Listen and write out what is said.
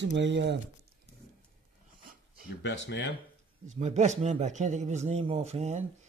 Your best man? He's my best man, but I can't think of his name offhand.